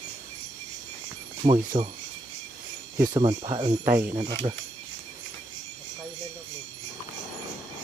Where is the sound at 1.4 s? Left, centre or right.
Right.